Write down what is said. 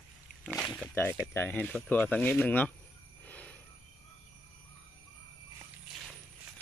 กระจายกระจายให้ทั่วๆสักนิดนึงเนาะ